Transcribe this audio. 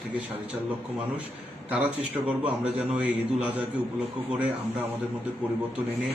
থেকে 4.5 লক্ষ মানুষ, তারা চেষ্টা করব আমরা যেন এই ঈদুল আজহাকে উপলক্ষ করে আমরা আমাদের মধ্যে পরিবর্তন এনে।